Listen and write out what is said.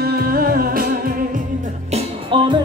On.